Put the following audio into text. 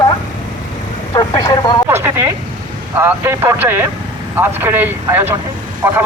24-এর গণ উপস্থিতি এই পর্যায়ে আজকের এই আয়োজনে কথা।